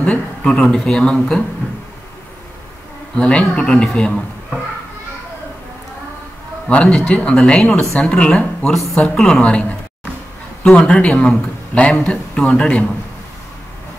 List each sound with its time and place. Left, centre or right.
0.0 s speech: centre
1.6 s a sound: left
3.2 s speech: centre
6.7 s speech: centre
8.7 s a man's voice: centre